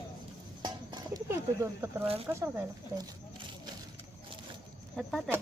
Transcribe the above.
किती काय इथं दोन पत्रवाळ्या, कशाला काय लागतंय? ह्यात पाहताय.